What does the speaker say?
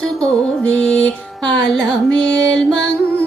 Kovai Alamel.